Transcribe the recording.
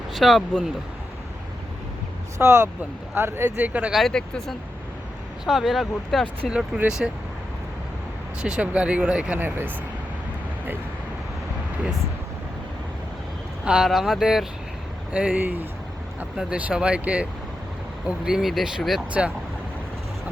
সব বন্ধ, সব বন্ধ। আর এই যে কটা গাড়ি দেখতেছেন, সব এরা ঘুরতে আসছিল ট্যুরেসে, সেসব গাড়ি ঘোড়া এখানে রয়েছে। এই ঠিক আছে। আর আমাদের এই আপনাদের সবাইকে অগ্রিম ঈদের শুভেচ্ছা।